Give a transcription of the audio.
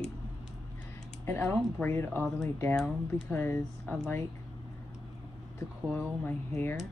And I don't braid it all the way down because I like to coil my hair.